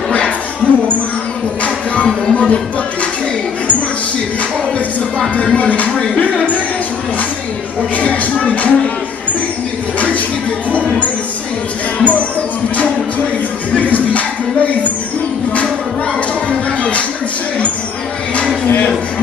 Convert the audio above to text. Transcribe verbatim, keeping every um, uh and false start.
Raps. You are my motherfucker, I'm the motherfucking king. My shit always about that money green. Cash money scene or cash money green. Big nigga, rich nigga, incorporated scenes. Motherfuckers be talking crazy, niggas be acting lazy. You be coming around talking like no Slim Shady. I ain't.